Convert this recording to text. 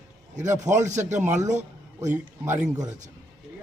এটা ফলস একটা মারলো, ওই মারিং করেছে।